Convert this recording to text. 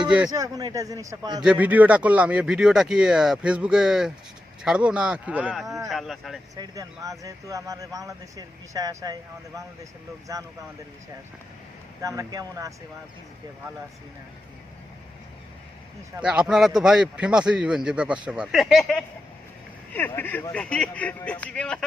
যে এখন এটা জিনিসটা পাওয়া যায়। যে ভিডিওটা করলাম, এই ভিডিওটা কি ফেসবুকে ছাড়বো না কি বলেন? ইনশাআল্লাহ ছাড়ে। ছেড়ে দেন মা, যেহেতু আমাদের বাংলাদেশের বিষয় আসায়, আমাদের বাংলাদেশের লোক জানুক আমাদের বিষয় আসায় যে আমরা কেমন আছি বা ফিজিতে ভালো আছি না কি। ইনশাআল্লাহ। তা আপনারা তো ভাই ফেমাস হয়ে যাবেন যে ব্যাপার স্যাপার। বেশি।